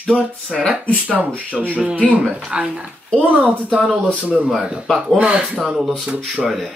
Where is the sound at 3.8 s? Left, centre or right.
Left.